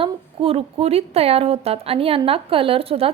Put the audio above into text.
कुरकुरीत तयार होतात आणि यांना कलरसुद्धा.